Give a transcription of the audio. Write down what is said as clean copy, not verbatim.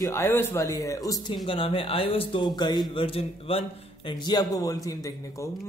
iOS वाली है उस थीम का नाम है iOS 2 Guile version 1 and ये आपको वो थीम देखने को।